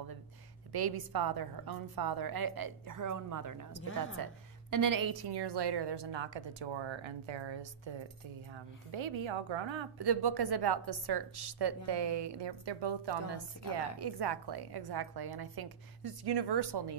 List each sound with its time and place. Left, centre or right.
0.7 s a woman's voice: right
3.8 s a woman's voice: left
4.2 s a woman's voice: right